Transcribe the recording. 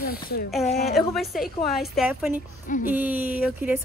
Eu conversei com a Stephanie e eu queria